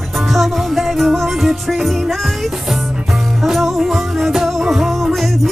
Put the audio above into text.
Come on, baby, won't you treat me nice? I don't wanna go home with you.